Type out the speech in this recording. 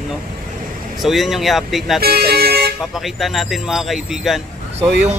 No? So yun yung i-update natin sa inyo. Papakita natin mga kaibigan. So yung